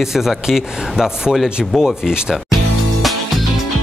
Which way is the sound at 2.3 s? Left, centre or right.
Centre.